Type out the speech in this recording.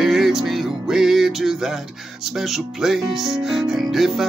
Takes me away to that special place, and if I